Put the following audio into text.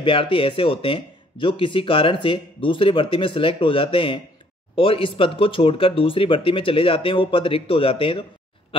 अभ्यर्थी ऐसे होते हैं जो किसी कारण से दूसरी भर्ती में सेलेक्ट हो जाते हैं और इस पद को छोड़कर दूसरी भर्ती में चले जाते हैं, वो पद रिक्त हो जाते हैं। तो